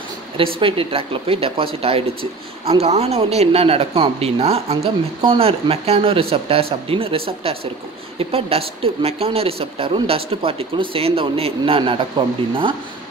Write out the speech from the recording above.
Respiratory ட்ராக்ல போய் deposit ஆகிடுச்சு. அங்கே ஆன உடனே என்ன நடக்கும் அப்படின்னா, அங்கே மெக்கானோ ரிசப்டர்ஸ் அப்படின்னு ரிசப்டர்ஸ் இருக்கும். இப்போ டஸ்ட்டு மெக்கானோ ரிசப்டரும் டஸ்ட்டு பார்ட்டிக்கிளும் சேர்ந்த உடனே என்ன நடக்கும் அப்படின்னா,